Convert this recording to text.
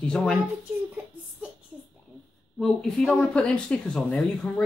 Design. Where would you put the stickers then? Well, if you don't want to put them stickers on there, you can